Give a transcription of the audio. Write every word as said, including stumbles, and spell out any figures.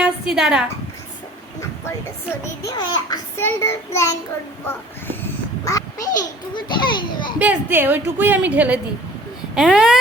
আসছি, দাঁড়া। নকলটা সরিয়ে দিয়ে ওই আসলটা প্ল্যান করবো। এইটুকুতে হয়ে যাবে। বেশ দে, ওইটুকুই আমি ঢেলে দিই। হ্যাঁ।